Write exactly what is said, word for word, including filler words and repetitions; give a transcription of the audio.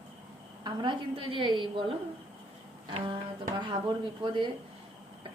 আমরা কিন্তু যে এই বলো তোমার হাবুর বিপদে।